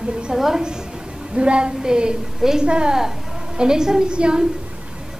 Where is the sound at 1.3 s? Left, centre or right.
Right.